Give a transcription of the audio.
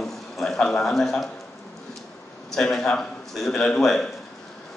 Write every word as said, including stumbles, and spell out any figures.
หลายพันล้านนะครับ ใช่ไหมครับ ซื้อไปแล้วด้วย